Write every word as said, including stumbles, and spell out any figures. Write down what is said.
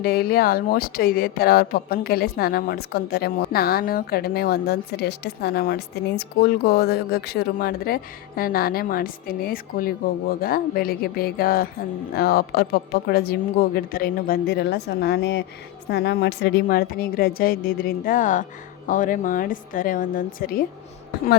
Daily almost ಇದೇ ಥರ ಅವ್ರ ಪಪ್ಪನ ಕೈಲೇ ಸ್ನಾನ ಮಾಡಿಸ್ಕೊತಾರೆ. ನಾನು ಕಡಿಮೆ, ಒಂದೊಂದು ಸರಿ ಅಷ್ಟೇ ಸ್ನಾನ ಮಾಡಿಸ್ತೀನಿ. ಇನ್ನು ಸ್ಕೂಲ್ಗೆ ಹೋಗೋಕೆ ಶುರು ಮಾಡಿದ್ರೆ ನಾನೇ ಮಾಡಿಸ್ತೀನಿ. ಸ್ಕೂಲಿಗೆ ಹೋಗುವಾಗ ಬೆಳಿಗ್ಗೆ ಬೇಗ ಅವ್ರ ಪಪ್ಪ ಕೂಡ ಜಿಮ್ಗೆ ಹೋಗಿರ್ತಾರೆ, ಇನ್ನೂ ಬಂದಿರಲ್ಲ. ಸೊ ನಾನೇ ಸ್ನಾನ ಮಾಡಿಸಿ ರೆಡಿ ಮಾಡ್ತೀನಿ. ಈಗ ರಜೆ ಇದ್ದಿದ್ದರಿಂದ ಅವರೇ ಮಾಡಿಸ್ತಾರೆ ಒಂದೊಂದು ಸರಿ.